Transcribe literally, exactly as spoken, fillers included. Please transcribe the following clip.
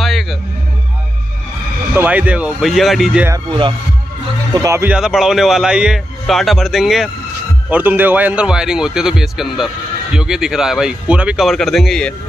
एक। तो भाई देखो भैया का डीजे यार पूरा, तो काफ़ी ज़्यादा बड़ा होने वाला है ये, टाटा भर देंगे। और तुम देखो भाई अंदर वायरिंग होती है तो बेस के अंदर जो कि दिख रहा है भाई, पूरा भी कवर कर देंगे ये।